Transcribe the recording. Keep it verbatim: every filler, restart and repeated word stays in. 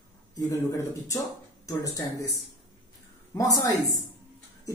You can look at the picture to understand this. Maasais.